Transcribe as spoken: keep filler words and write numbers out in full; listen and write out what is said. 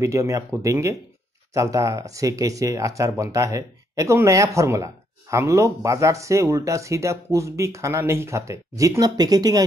Video में आपको देंगे चालता से कैसे अचार बनता है, एकदम नया फार्मूला। हम लोग बाजार से उल्टा सीधा कुछ भी खाना नहीं खाते। जितना पैकेटिंग।